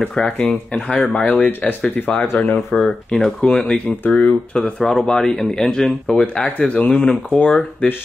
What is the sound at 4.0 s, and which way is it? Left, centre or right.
Speech, left.